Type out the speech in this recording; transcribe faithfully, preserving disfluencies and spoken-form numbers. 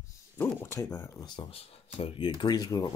Oh, I'll take that. That's nice. So, yeah, green's got.